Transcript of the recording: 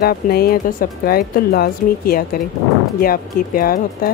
आप नए हैं तो सब्सक्राइब तो लाजमी किया करें, ये आपकी प्यार होता है।